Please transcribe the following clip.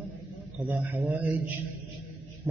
قضاء حوائج.